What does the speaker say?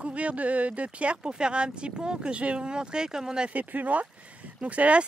Couvrir de pierres pour faire un petit pont que je vais vous montrer comme on a fait plus loin. Donc celle-là,